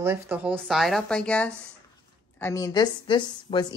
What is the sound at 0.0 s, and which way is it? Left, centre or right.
A woman's voice, centre.